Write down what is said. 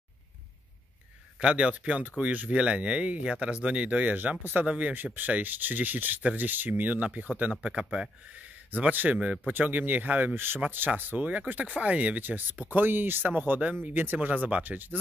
Klaudia od piątku już w Jeleniej, ja teraz do niej dojeżdżam. Postanowiłem się przejść 30-40 minut na piechotę na PKP. Zobaczymy, pociągiem nie jechałem już szmat czasu, jakoś tak fajnie, wiecie, spokojniej niż samochodem i więcej można zobaczyć. Do